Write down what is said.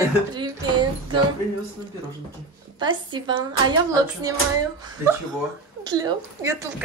Привет. Я принес нам пироженки. Спасибо. А я влог снимаю. Для чего? Для YouTube.